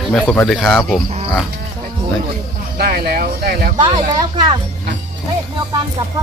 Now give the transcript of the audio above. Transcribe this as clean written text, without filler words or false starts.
แม่คุณมาดีครับผมอ่ะ ได้แล้วได้แล้ว ได้แล้วค่ะ เลขเดียวกันกับพ่อ